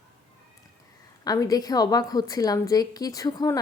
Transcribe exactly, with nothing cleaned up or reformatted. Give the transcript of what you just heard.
আমি দেখে অবাক হচ্ছিলাম যে কিছুক্ষণ।